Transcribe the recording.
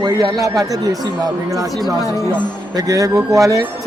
ပွဲကြီးကလှပကျက်သရေရှိမှာမင်္ဂလာရှိမှာဆိုပြီးတော့တကယ်ကိုကိုကလည်း။